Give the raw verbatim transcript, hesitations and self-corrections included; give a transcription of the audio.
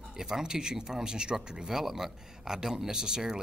If I'm teaching firearms instructor development, I don't necessarily